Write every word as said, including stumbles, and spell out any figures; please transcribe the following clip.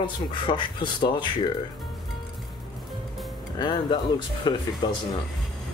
On some crushed pistachio. And that looks perfect, doesn't it?